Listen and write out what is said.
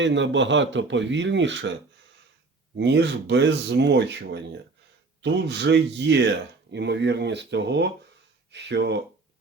Набагато повільніше, ніж без змочування. Тут же є ймовірність того, що